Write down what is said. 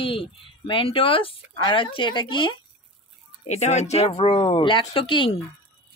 Mentos. আর হচ্ছে এটা কি? এটা হচ্ছে ল্যাক্টোকিং।